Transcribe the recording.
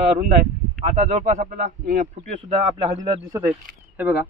रुंद आहे. आता जवळपास आपल्याला फुटवेसुद्धा आपल्या हळदीला दिसत आहेत. हे बघा.